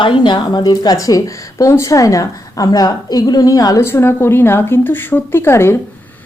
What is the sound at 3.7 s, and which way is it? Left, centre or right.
A woman's voice, left.